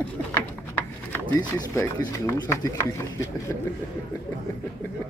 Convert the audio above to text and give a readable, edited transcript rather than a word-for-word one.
Das ist bei Grusa die Küche.